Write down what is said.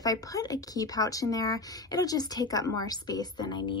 If I put a key pouch in there, it'll just take up more space than I need.